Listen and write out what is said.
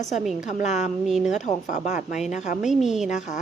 สมิงคำรามมีเนื้อทองฝาบาทไหมนะคะ ไม่มีนะคะ